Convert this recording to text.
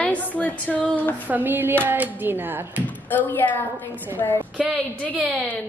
Nice little familia dinner. Oh yeah, thanks, Claire. Okay, dig in.